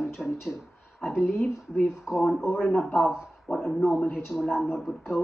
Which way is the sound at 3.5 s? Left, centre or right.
Centre.